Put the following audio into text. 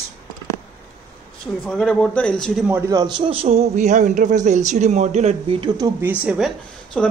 So we forgot about the LCD module also. So we have interfaced the LCD module at B2 to B7. So the